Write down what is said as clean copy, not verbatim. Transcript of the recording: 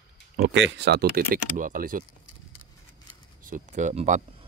Oke, satu titik, dua kali shoot. Shoot keempat.